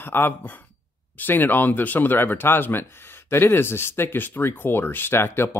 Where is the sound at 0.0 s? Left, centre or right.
Left.